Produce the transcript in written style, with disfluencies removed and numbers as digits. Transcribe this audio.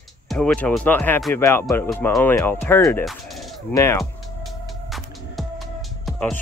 which I was not happy about, but it was my only alternative. Now, I'll